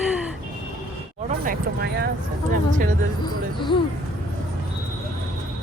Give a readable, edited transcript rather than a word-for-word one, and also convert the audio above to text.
গরম না, একটা মায়া আছে যে আমি ছেড়ে দিয়ে করে দিই।